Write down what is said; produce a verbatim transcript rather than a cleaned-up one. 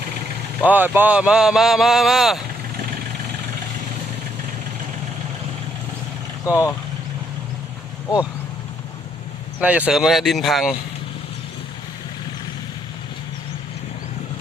ไปไปมามามามา ก็ โอ้ น่าจะเสริมตรงนี้ดินพัง